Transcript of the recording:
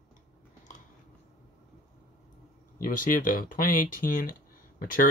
You received a 2018 Material.